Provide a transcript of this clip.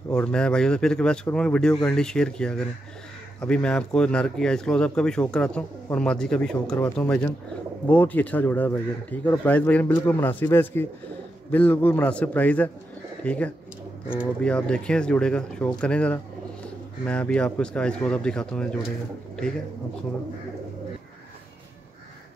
और मैं भाइयों से फिर रिक्वेस्ट करूँगा कि वीडियो को काइंडली शेयर किया करें। अभी मैं आपको नर की आइस क्लोज़अप का भी शौक कराता हूँ और मादी का भी शौक करवाता हूँ भाईजान। बहुत ही अच्छा जोड़ा है भाईजान, ठीक है। और प्राइस भाईजान बिल्कुल मुनासिब है इसकी, बिल्कुल मुनासिब प्राइस है, ठीक है। तो अभी आप देखें इस जोड़े का शौक करें ज़रा, मैं अभी आपको इसका आइस क्लोज़अप दिखाता हूँ इस जोड़े का, ठीक है। आपको।